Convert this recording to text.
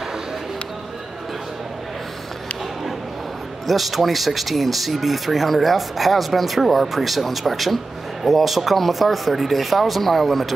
This 2016 CB300F has been through our pre-sale inspection. Will also come with our 30-day 1,000-mile limited